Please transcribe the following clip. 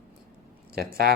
จะสร้าง